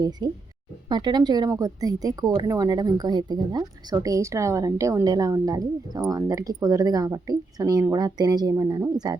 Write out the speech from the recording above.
చేసి పట్టడం చేయడం ఒక ఎత్తు అయితే, కూరని వండడం ఇంకో ఎత్తు కదా. సో టేస్ట్ రావాలంటే వండేలా ఉండాలి. సో అందరికీ కుదరదు కాబట్టి సో నేను కూడా అత్తయ్యనే చేయమన్నాను. ఈసారి.